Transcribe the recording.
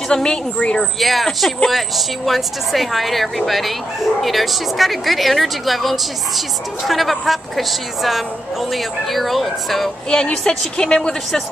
She's a meet and greeter. Yeah, she wants to say hi to everybody. You know, she's got a good energy level, and she's still kind of a pup because she's only a year old. So. Yeah, and you said she came in with her sister.